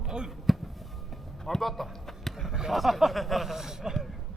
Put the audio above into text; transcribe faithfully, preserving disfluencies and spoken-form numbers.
안 닿았다.